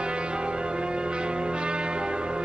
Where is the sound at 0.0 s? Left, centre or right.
Right.